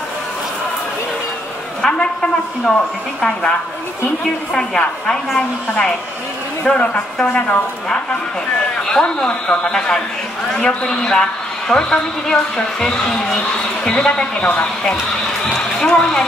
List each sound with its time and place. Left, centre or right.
1.8 s a sound: centre
3.2 s a woman's voice: centre
4.6 s a woman's voice: centre
6.6 s a man's voice: centre
8.9 s a woman's voice: centre